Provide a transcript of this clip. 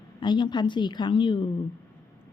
อันยัง1,400 ครั้งอยู่